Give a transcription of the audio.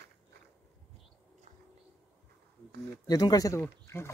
येथून काढशाल.